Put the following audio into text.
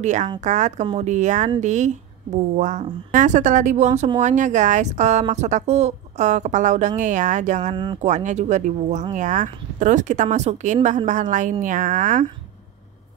Diangkat, kemudian dibuang. Nah, setelah dibuang semuanya guys, maksud aku kepala udangnya ya, jangan kuahnya juga dibuang ya. Terus kita masukin bahan-bahan lainnya.